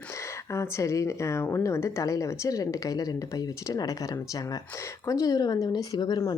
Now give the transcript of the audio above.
சரி, ஒன்று வந்து தலையில் வச்சு ரெண்டு கையில் ரெண்டு பை வச்சுட்டு நடக்க ஆரம்பித்தாங்க. கொஞ்சம் தூரம் வந்தோடனே சிவபெருமான்.